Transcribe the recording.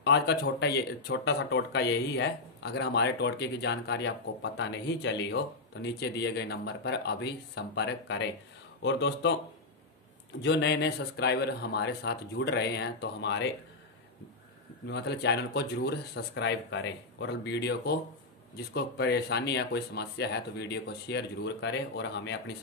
आज का छोटा सा टोटका यही है। अगर हमारे टोटके की जानकारी आपको पता नहीं चली हो तो नीचे दिए गए नंबर पर अभी संपर्क करें। और दोस्तों, जो नए नए सब्सक्राइबर हमारे साथ जुड़ रहे हैं तो हमारे मतलब चैनल को ज़रूर सब्सक्राइब करें और वीडियो को जिसको परेशानी है, कोई समस्या है तो वीडियो को शेयर ज़रूर करें और हमें अपनी।